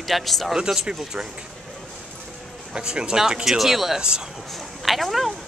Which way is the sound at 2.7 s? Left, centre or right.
Right.